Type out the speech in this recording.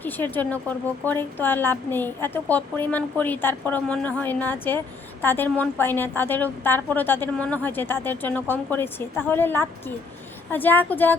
কিসের জন্য করব? করে তো আর লাভ নেই। এত পরিমাণ করি, তারপরও মনে হয় না যে তাদের মন পায় না, তারপরও তাদের মনে হয় যে তাদের জন্য কম করেছি, তাহলে লাভ কী? যা যা।